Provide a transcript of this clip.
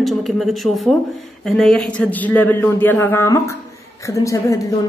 نتوما كيف ما كتشوفوا هنايا، حيت هاد الجلابه اللون ديالها غامق خدمتها بهذا اللون.